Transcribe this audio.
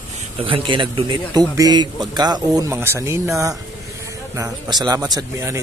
Daghan kay nag-donate tubig, pagkaon, mga sanina. Na pasalamat sad mi ani.